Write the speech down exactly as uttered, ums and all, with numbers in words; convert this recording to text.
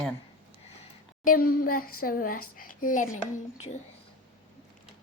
Yan. Lemon lemon juice.